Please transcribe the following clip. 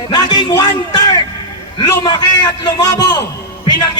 Naging one-third, lumaki at lumobo.